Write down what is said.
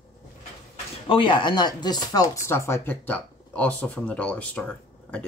Oh yeah, and this felt stuff I picked up also from the dollar store.